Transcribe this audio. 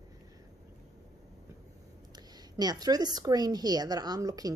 Now through the screen here that I'm looking